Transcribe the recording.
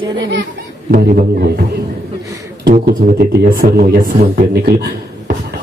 ಬಾರಿ ಬಂಗುಂಟು ಜೋಕು ಸಮೇತ S no S ಬಂಪೇರು Nikhil.